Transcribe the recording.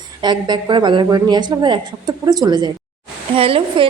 এক ব্যাগ করে বাজার করে নিয়ে আসলে আমাদের এক সপ্তাহ পুরো চলে যায়। হ্যালো।